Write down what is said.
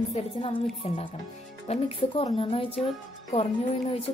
അനുസരിച്ച് നമ്മൾ മിക്സ് ഉണ്ടാക്കണം. ഇപ്പം മിക്സ് കുറഞ്ഞെന്ന് വെച്ച് കുറഞ്ഞു എന്ന് വെച്ച്.